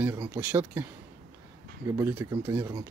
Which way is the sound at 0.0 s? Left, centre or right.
Centre.